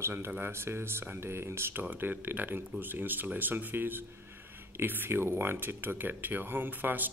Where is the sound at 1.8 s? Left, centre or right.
Right.